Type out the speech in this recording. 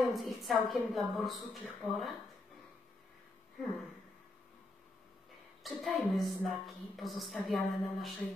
Ich całkiem dla borsuczych porad? Czytajmy znaki pozostawiane na naszej